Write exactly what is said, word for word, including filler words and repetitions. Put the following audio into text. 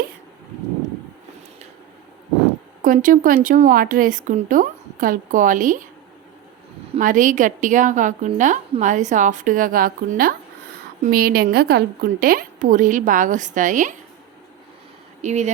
కొంచెం కొంచెం వాటర్ వేసుకుంటూ కలుపుకోవాలి. మరీ గట్టిగా కాకుండా, మరీ సాఫ్ట్గా కాకుండా మీడియంగా కలుపుకుంటే పూరీలు బాగా వస్తాయి. ఈ విధంగా.